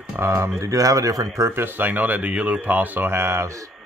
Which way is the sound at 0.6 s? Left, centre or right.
Right.